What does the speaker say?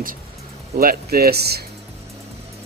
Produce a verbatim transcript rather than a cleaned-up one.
Let this